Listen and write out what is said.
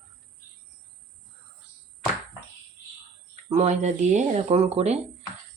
ময়দা দিয়ে এরকম করে।